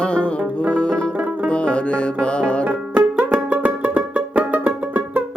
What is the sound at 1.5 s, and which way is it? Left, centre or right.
Music, left.